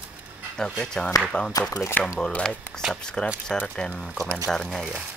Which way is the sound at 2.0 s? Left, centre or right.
Left.